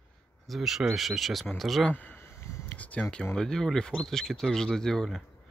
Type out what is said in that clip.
Завершающая часть монтажа. Стенки мы доделали, форточки также доделали.